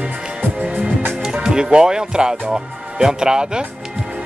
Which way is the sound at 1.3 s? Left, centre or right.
Centre.